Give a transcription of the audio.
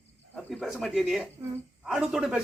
அப்படி பேச மாட்டியே நீ. ஆணவத்தோட பேச.